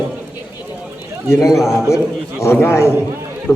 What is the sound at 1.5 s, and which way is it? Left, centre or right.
Speech, centre.